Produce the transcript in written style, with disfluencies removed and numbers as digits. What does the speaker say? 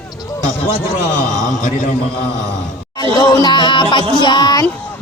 Kwadra ang kanilang mga Go na, apat yan.